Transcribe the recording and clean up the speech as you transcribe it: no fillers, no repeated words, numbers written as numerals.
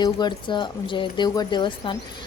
देवगडचं म्हणजे देवगड देवस्थान.